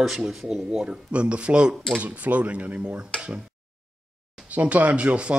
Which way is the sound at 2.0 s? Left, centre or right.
Right.